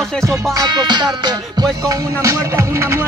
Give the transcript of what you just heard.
Eso va a costarte, pues con una muerte.